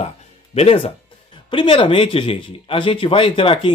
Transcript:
Beleza? Primeiramente, gente, a gente vai entrar aqui.